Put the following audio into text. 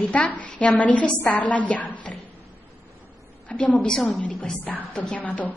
E a manifestarla agli altri. Abbiamo bisogno di quest'atto chiamato